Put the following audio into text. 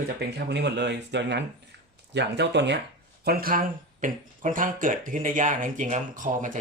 จะเป็นแค่พวกนี้หมดเลยดังนั้น อย่างเจ้าตัวเนี้ยค่อนข้างเกิดขึ้นได้ยากนะจริงๆแล้วคอมันจะ